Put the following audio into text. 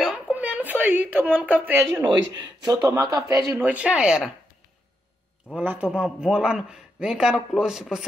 Mesmo comendo isso aí, tomando café de noite. Se eu tomar café de noite, já era. Vou lá tomar, vou lá no, vem cá no close pra você.